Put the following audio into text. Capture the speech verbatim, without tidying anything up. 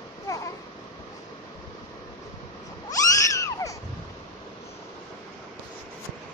(no speech)